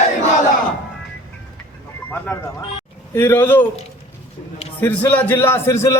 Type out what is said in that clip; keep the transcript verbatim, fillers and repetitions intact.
ఈరోజు సిరిసిల్ల జిల్లా సిరిసిల్ల.